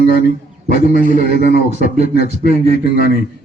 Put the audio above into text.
కానీ, 10 మందిలో ఏదైనా ఒక సబ్జెక్ట్ని ఎక్స్ప్లెయిన్ చేయటం కానీ.